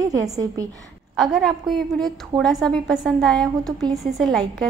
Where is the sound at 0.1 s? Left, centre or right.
Centre.